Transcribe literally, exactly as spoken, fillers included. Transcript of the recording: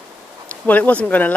Well, it wasn't gonna